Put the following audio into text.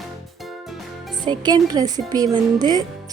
second recipe வந்து